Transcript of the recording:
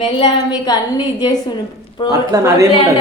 మెల్ల మీకు అన్ని ఇది చేస్తుండు. అట్లా నాదేముండదు.